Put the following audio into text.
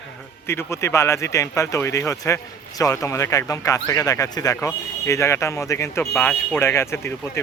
Tirupati Balaji temple তৈরি হচ্ছে। চলো তোমাদেরকে একদম কাছ থেকে দেখাচ্ছি। দেখো এই জায়গাটার মধ্যে কিন্তু বাঁশ পড়ে গেছে তিরুপতি।